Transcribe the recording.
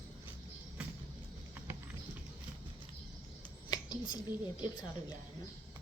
ဒီအစီလေးတွေပြုတ်စားလို့ရတယ်နော်။